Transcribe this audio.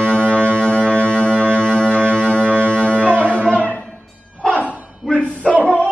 My life hot with sorrow.